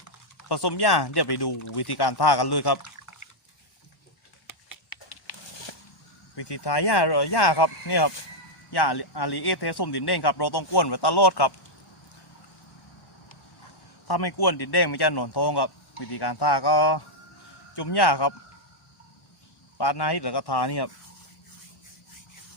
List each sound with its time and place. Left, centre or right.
0.4 s a man's voice: left
2.8 s liquid: left
4.4 s typing: left
6.3 s a man's voice: left
14.1 s a man's voice: left
19.8 s a man's voice: left